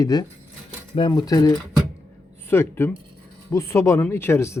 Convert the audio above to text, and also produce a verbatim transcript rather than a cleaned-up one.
Ben bu teli söktüm. Bu sobanın içerisinde.